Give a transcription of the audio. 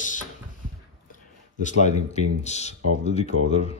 The sliding pins of the decoder.